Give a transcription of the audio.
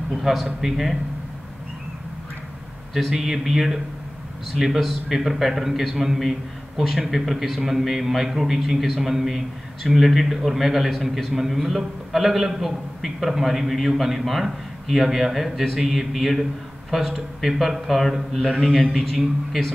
उठा सकते हैं। जैसे ये BEd syllabus paper pattern के संबंध में, क्वेश्चन पेपर के संबंध में, माइक्रो टीचिंग के संबंध में, सिमुलेटेड और मेगा लेसन के संबंध में, मतलब अलग अलग टॉपिक पर हमारी वीडियो का निर्माण किया गया है। जैसे ये BEd first paper third learning and teaching के।